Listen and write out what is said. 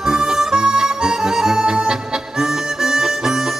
(no speech)